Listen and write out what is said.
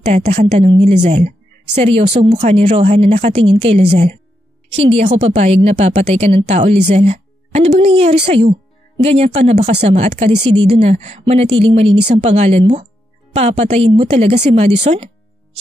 Tatakang tanong ni Lizelle. Seryosong mukha ni Rohan na nakatingin kay Lizelle. Hindi ako papayag na papatay ka ng tao, Lizelle. Ano bang nangyari sa'yo? Ganyan ka na ba kasama at kadesidido na manatiling malinis ang pangalan mo? Papatayin mo talaga si Madison?